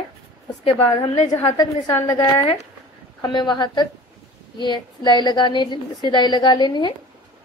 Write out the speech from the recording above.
उसके बाद हमने जहाँ तक निशान लगाया है हमें वहाँ तक ये सिलाई लगा लेनी है।